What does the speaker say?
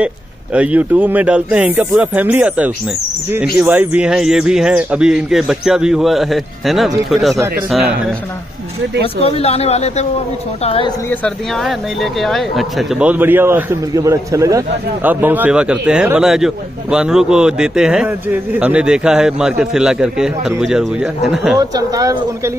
YouTube में डालते हैं, इनका पूरा फैमिली आता है उसमें, इनकी वाइफ भी है, ये भी है, अभी इनके बच्चा भी हुआ है ना, छोटा सा। हाँ। उसको भी लाने वाले थे, वो अभी छोटा है इसलिए सर्दियाँ हैं, नहीं लेके आए। अच्छा, बहुत बढ़िया, आपसे मिलके बड़ा अच्छा लगा। आप बहुत सेवा करते हैं, बड़ा है जो वानरों को देते हैं, हमने देखा है मार्केट से ला करके खरबूजा अरबूजा, है ना, वो चलता है उनके लिए।